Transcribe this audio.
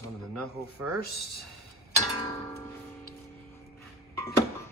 Onto the knuckle first.